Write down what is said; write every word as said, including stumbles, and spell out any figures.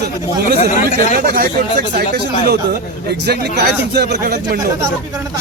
तुम्ही कर्नाटक हायकोर्टचं एक सायटेशन दिलं होतं. एक्झॅक्टली काय तुमचं या प्रकरणात म्हणणं होतं?